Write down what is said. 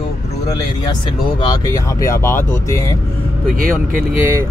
Rural area से लोग आके यहाँ पे आबाद होते हैं तो ये उनके लिए।